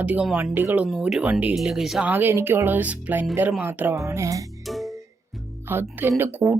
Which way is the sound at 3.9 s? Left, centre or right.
Right.